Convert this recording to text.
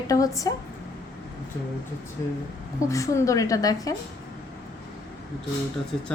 এটা হচ্ছে খুব সুন্দর, এটা দেখেন। এটা হচ্ছে।